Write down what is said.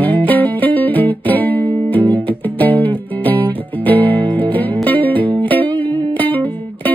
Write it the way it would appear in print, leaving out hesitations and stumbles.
(no speech)